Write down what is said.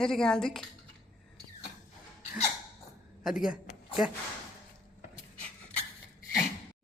Nereye geldik? Hadi gel. Gel.